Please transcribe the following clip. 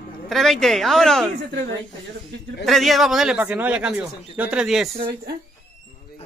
320, vámonos. 15, 320. 310 va a ponerle para que no haya cambio. Yo 310. 320, ¿eh?